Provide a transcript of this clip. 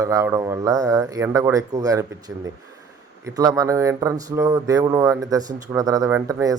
రావడం వల్ల ఎండ కూడా ఎక్కువగా అనిపించింది. ఇట్లా మనం ఎంట్రన్స్లో దేవుని వారిని దర్శించుకున్న తర్వాత వెంటనే.